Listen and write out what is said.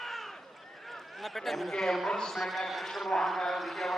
అన్న పెట్టండి. MKM bulls Meka Krishnamohan గారు, విజయవాడ.